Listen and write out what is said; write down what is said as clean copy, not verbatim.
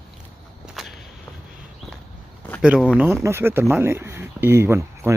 Pero no se ve tan mal, ¿eh? Y bueno, con